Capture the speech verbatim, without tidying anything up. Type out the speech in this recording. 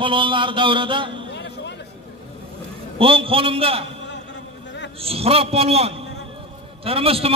Polvonlar davrada o'ng qo'limda Suhrob polvon, Termiz.